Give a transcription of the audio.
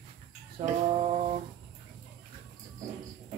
So,